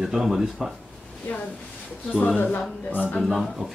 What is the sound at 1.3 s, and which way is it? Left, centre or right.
Speech, left.